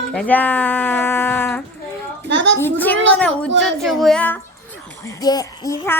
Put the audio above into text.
짜잔. 나도 이 친구는 우쭈쭈고요. 예, 이.